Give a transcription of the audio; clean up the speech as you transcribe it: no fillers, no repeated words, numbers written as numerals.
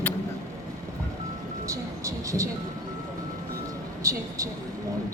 Check, check, check. Check, check.